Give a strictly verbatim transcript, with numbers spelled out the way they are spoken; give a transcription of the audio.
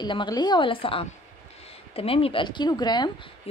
لا مغليه ولا ساقعه. تمام، يبقى الكيلو جرام.